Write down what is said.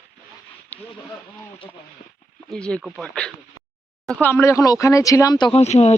এই যে eco park. দেখো আমরা যখন ওখানে ছিলাম তখন।